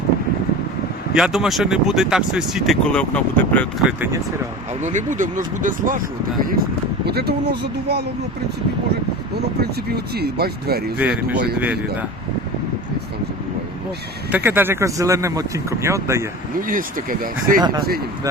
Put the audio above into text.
Я думаю, що не буде так свистіти, коли окно буде приоткрите, ні, Серега? А воно не буде, воно ж буде зглажувати, звісно. От це воно задувало, воно, в принципі, може, ну, воно, в принципі, оці, бач, двері. Двері, між двері, задуває, да. Десь там задуває. Таке навіть якось зеленим оттінком, не віддає? Ну, є таке, да. Синім, синім. Да.